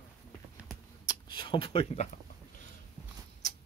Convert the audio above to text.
しょぼいな。